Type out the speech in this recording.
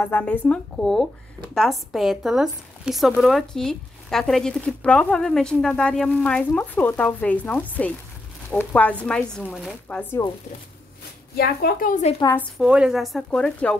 Da mesma cor das pétalas. E sobrou aqui, eu acredito que provavelmente ainda daria mais uma flor, talvez, não sei. Ou quase mais uma, né? Quase outra. E a cor que eu usei para as folhas é essa cor aqui, ó, o